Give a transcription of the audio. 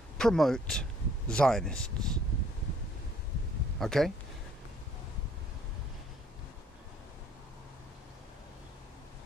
Promote Zionists. Okay?